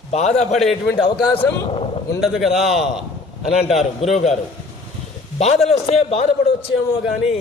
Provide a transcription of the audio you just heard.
బాధపడేటువంటి అవకాశం ఉండదు కదా అని అంటారు గురువు గారు. బాధలు వస్తే బాధపడవచ్చేమో కానీ.